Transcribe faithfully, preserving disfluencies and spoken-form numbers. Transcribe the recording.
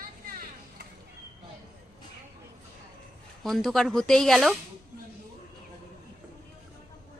অন্ধকার হতেই গেল।